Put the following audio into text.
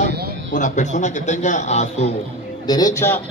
Con la persona que tenga a su derecha.